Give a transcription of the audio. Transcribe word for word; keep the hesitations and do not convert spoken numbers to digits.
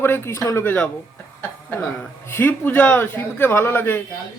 করে কৃষ্ণ লোকে যাব। হ্যাঁ, শিব পূজা, শিবকে ভালো লাগে।